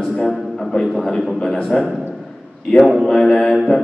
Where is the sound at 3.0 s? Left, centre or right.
Centre.